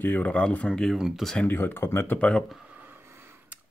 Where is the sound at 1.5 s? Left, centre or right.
Left.